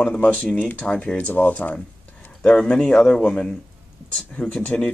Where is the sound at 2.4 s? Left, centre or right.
Left.